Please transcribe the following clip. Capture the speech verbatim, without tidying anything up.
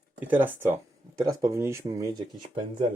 I teraz co? Teraz powinniśmy mieć jakiś pędzelek.